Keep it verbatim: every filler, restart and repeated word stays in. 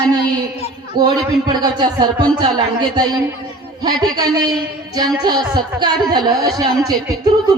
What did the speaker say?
आणि कोहळी पिंपळगावच्या सरपंच लांडगेताई, ह्या ठिकाणी ज्यांचा सत्कार झालं असे आमचे पितृतुल्य.